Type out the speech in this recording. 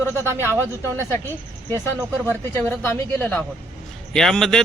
विरोधात आम्ही आवाज उठवण्यासाठी पेसा नोकर भरतीच्या विरोधात आम्ही गेलेलो आहोत. यामध्ये.